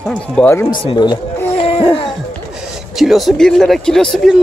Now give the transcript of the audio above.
Bağırır mısın böyle? Kilosu 1 lira, kilosu 1.